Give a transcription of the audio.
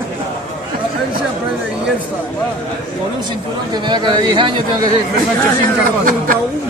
A ver si aprende y ya está, va. Con un cinturón que me da cada 10 años tengo que hacer 800 cosas.